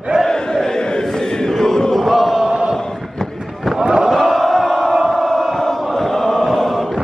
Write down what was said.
El değmesin yurduma.